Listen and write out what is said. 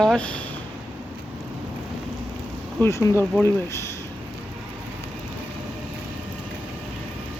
খুবই সুন্দর পরিবেশ।